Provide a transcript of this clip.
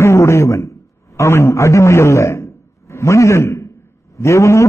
உடையவன், அவன் அடிமை அல்ல. மனிதன் தேவனோடு.